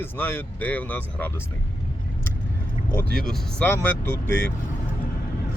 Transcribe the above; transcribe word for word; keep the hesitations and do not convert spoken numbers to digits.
Знають, де в нас градусник. От їду саме туди.